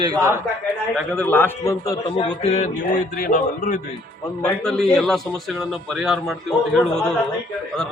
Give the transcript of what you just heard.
ಆಗಿದ್ದಾರೆ. ಯಾಕಂದ್ರೆ last month ತಮಗೆ ಗೊತ್ತಿದೆ, ನೀವು ಇದ್ರಿ, ನಾವೆಲ್ಲರೂ ಇದ್ವಿ. ಒಂದ್ ಮಂತ್ ಅಲ್ಲಿ ಎಲ್ಲಾ ಸಮಸ್ಯೆಗಳನ್ನ ಪರಿಹಾರ ಮಾಡ್ತೀವಿ ಅಂತ ಹೇಳಿ ಹೋದವರು ಅದರ.